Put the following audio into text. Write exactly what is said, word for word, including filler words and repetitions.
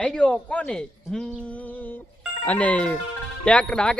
હેડ્યો કોને? હમ અને ટ્રેક્ટર.